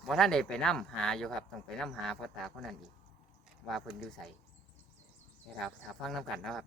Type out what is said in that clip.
บ่ท่านได้ไปนํหาอยู่ครับต้องไปนํหาพ่อตาคนนั้นอีก ว่าเพิ่นอยู่ไส นะครับถ้าฟังน้ำกันนะครับ